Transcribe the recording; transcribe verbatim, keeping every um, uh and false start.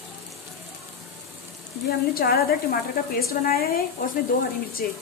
ये हमने चार अदद टमाटर का पेस्ट बनाया है और उसमें दो हरी मिर्चें।